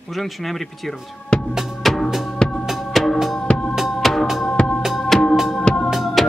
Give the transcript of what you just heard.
Уже начинаем репетировать.